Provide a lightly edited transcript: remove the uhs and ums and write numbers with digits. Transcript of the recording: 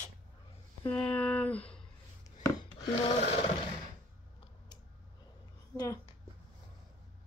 No. Yeah.